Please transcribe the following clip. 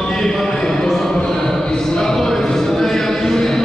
Готовится Садарян Юрий.